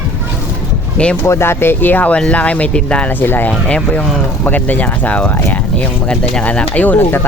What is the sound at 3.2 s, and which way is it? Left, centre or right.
Speech, left.